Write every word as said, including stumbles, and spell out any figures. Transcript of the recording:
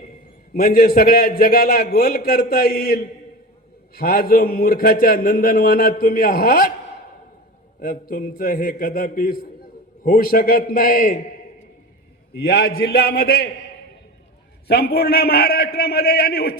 म्हणजे सगळ्या जगाला गोल करता येईल. हा जो मूर्खाच्या नंदनवनात तुम्ही आहात, तर तुमचं हे कदापि होऊ शकत नाही. या जिल्ह्यामध्ये, संपूर्ण महाराष्ट्रामध्ये यांनी.